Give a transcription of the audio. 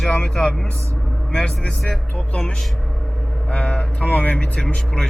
Ahmet abimiz Mercedes'i toplamış. Tamamen bitirmiş proje.